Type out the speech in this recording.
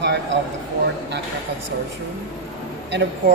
Part of the 4th AQRA Consortium, and of course,